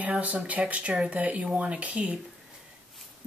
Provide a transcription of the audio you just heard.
You have some texture that you want to keep.